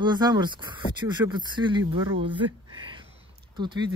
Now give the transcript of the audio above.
Было заморозков, уже подцвели бы розы. Тут, видите,